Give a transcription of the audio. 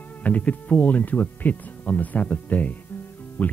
And if it fall into a pit on the Sabbath day, will